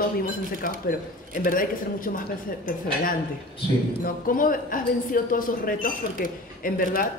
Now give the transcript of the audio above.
Todos vimos en Secaos, pero en verdad hay que ser mucho más perseverante. Sí. ¿No? ¿Cómo has vencido todos esos retos? Porque en verdad